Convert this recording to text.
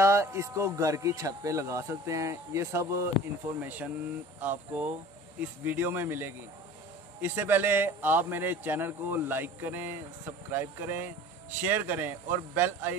इसको घर की छत पे लगा सकते हैं? ये सब इंफॉर्मेशन आपको इस वीडियो में मिलेगी। इससे पहले आप मेरे चैनल को लाइक करें, सब्सक्राइब करें, शेयर करें और बेल।